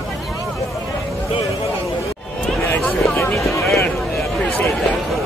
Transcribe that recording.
Yeah, I need to learn. I appreciate that.